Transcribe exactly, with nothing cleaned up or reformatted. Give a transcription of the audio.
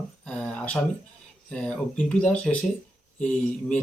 আহ, আসামি আহ, ও পিন্টু দাস এসে এই মেয়ে।